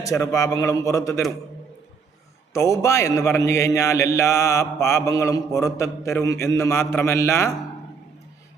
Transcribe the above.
ചെറുപാപങ്ങളും പുറത്തു തരും. തൗബ എന്ന് പറഞ്ഞു കഴിഞ്ഞാൽ എല്ലാ പാപങ്ങളും പുറത്തു തരും എന്ന് മാത്രമല്ല,